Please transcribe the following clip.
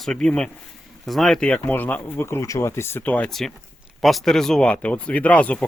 Собі ми, знаєте, як можна викручуватись з ситуації? Пастеризувати. От відразу.